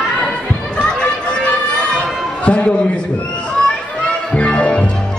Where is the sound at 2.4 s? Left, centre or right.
Left.